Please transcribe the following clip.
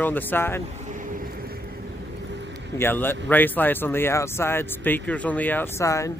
On the side. You got race lights on the outside, speakers on the outside.